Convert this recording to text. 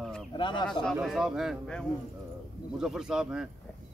राणा साहब हैं, मुजफ्फर साहब हैं।